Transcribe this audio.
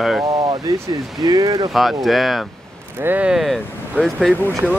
Oh, this is beautiful. Hot damn. Man, those people chilling.